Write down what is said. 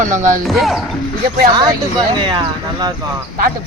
நாங்கள் அது இதை போய் 50 சாப்பிட்டு ரூபாய்க்கு பாருங்கய்யா, நல்லா இருக்கும். சாப்பிட்டு.